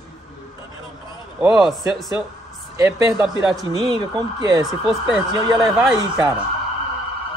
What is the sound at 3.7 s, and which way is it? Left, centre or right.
Speech, centre.